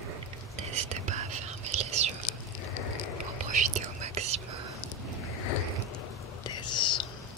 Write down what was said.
N'hésitez pas à fermer les yeux pour profiter au maximum des sons.